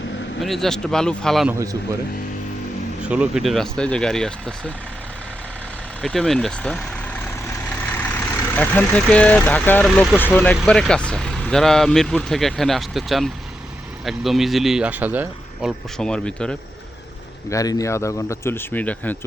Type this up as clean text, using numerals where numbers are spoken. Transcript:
মানে জাস্ট বালু ফালানো হয়েছে উপরে। 16 ফিটের রাস্তায় যে গাড়ি আসতেছে, এটা মেইন রাস্তা। এখান থেকে ঢাকার লোকেশন একবারে কাছে। যারা মিরপুর থেকে এখানে আসতে চান একদম ইজিলি আসা যায় অল্প সময়ের ভিতরে। গাড়ি নিয়ে আধা ঘন্টা 40 মিনিট এখানে।